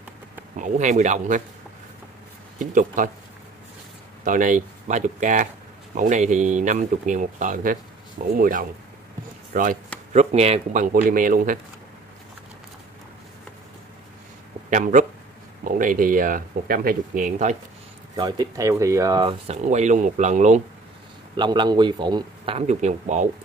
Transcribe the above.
Mẫu 20 đồng ha, 90 thôi. Tờ này 30k, mẫu này thì 50.000 một tờ ha, mẫu 10 đồng. Rồi rúp Nga cũng bằng polymer luôn ha, 100 rúp. Mẫu này thì 120.000 thôi. Rồi tiếp theo thì sẵn quay luôn một lần luôn. Long lăng quy phụng 80.000 một bộ.